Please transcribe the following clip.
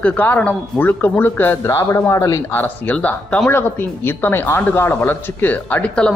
காரணம் முழுக்க முழுக்க திராவிட மாடலின் அரசியல்தான். தமிழகத்தின் இத்தனை ஆண்டுகால வளர்ச்சிக்கு அடித்தளம்.